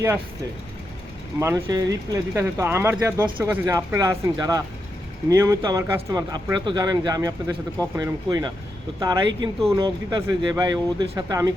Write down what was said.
আসছে, মানুষের রিপ্লাই দিতেছে। তো আমার যা দর্শক আছে, যে আপনারা আছেন যারা নিয়মিত আমার কাস্টমার, আপনারা তো জানেন যে আমি আপনাদের সাথে কখনো এরকম করি না। তো তারাই কিন্তু নক দিতেছে যে ভাই ওদের সাথে আমি।